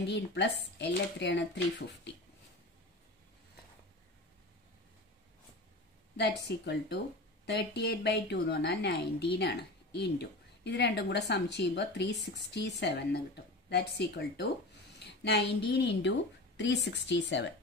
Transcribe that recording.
19 plus L എത്രയാണ്? 350. That's equal to 38 by 2 എന്ന് പറഞ്ഞാൽ 19 ആണ്. ഇൻറ്റു ഇത് രണ്ടും കൂടെ സം ചെയ്യുമ്പോൾ 367 എന്ന് കിട്ടും. That's equal to 19 into 367.